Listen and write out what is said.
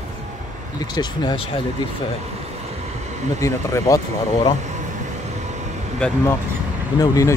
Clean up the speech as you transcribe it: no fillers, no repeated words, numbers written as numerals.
اللي اكتشفناها شحال هادي في مدينة الرباط في الهرهورة، بعد ما بناو لينا.